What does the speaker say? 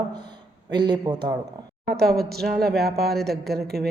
వెళ్ళిపోతాడు. తర్వాత వజ్రాల వ్యాపారి దగ్గరకు.